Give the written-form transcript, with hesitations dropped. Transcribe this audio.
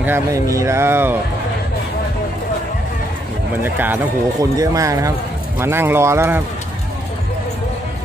ครับไม่มีแล้ว บรรยากาศนะโหคนเยอะมากนะครับ มานั่งรอแล้วนะครับ